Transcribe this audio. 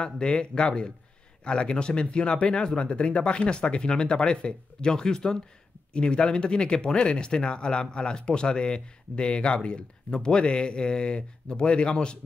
De Gabriel, a la que no se menciona apenas durante 30 páginas hasta que finalmente aparece. John Huston inevitablemente tiene que poner en escena a la esposa de Gabriel. No puede, digamos,